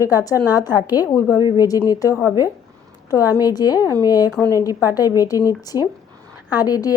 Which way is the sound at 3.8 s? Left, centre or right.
Centre.